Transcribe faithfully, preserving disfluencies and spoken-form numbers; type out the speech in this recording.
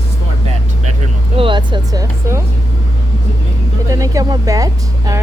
তোমার ব্যাট, ব্যাটের মতো। ও আচ্ছা আচ্ছা, সো এটা নাকি আমার ব্যাট। আর।